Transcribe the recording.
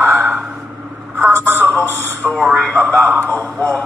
Personal story about a woman.